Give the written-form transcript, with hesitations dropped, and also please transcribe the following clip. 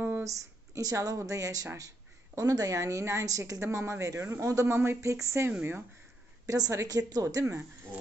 İnşallah o da yaşar. Onu da yani yine aynı şekilde mama veriyorum. O da mamayı pek sevmiyor. Biraz hareketli o, değil mi?